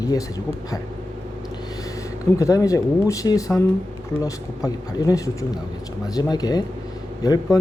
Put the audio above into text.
2의 세제곱 8. 그럼 그 다음에 이제 5C3 플러스 곱하기 8 이런 식으로 쭉 나오겠죠. 마지막에 10번.